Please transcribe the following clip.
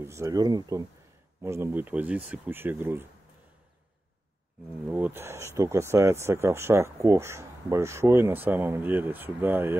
Завернут он, можно будет возить сыпучие грузы. Вот, что касается ковша, ковш большой на самом деле. Сюда я